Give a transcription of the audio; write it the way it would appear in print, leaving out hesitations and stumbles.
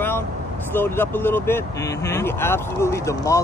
Round, slowed it up a little bit, and he absolutely demolished.